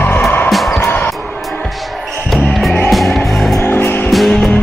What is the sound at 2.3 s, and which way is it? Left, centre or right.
Music, centre.